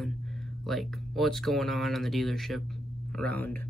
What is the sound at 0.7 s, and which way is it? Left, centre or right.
Speech, centre.